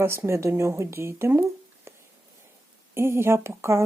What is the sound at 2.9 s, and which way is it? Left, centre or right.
Speech, right.